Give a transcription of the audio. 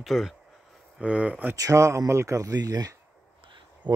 اچھا عمل کردی اے۔